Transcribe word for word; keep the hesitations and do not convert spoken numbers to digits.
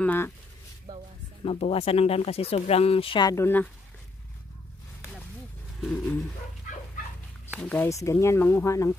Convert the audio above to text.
Ma Bawasan. Mabawasan ng dahon kasi sobrang shadow na. Labo. Mm-mm. So guys, ganyan manguha ng